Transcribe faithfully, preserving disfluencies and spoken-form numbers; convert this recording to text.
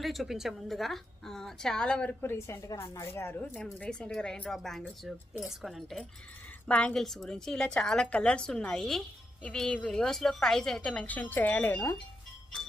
చూపించే ముందుగా ఆ, చాలా వరకు రీసెంట్గా నన్ను అడిగారు, నేను రీసెంట్గా rain drop bangles వేసుకొని అంటే బ్యాంగిల్స్ గురించి. ఇలా చాలా కలర్స్ ఉన్నాయి. ఇవి వీడియోస్లో ప్రైస్ అయితే మెన్షన్ చేయలేను.